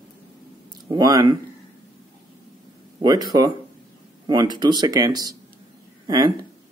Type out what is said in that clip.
1, wait for 1 to 2 seconds and